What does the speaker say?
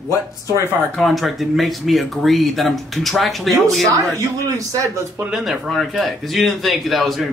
What StoryFire contract that makes me agree that I'm contractually obligated? You literally said, let's put it in there for 100K. Because you didn't think that was going to be